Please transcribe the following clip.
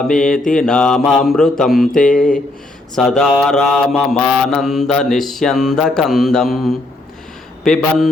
రామేతి నామామృతం తే సదా రామమానంద నిష్యందకందం. పిబన్.